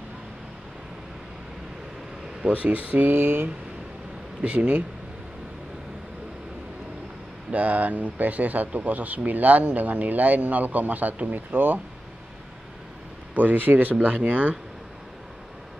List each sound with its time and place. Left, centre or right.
2.4 s speech: right
4.4 s speech: right
7.5 s speech: right
13.3 s speech: right